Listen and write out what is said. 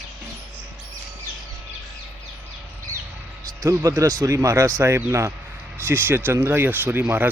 સ્થૂલભદ્ર સુરી મહારાજ સાહેબના શિષ્ય ચંદ્રયશ સુરી મહારાજ.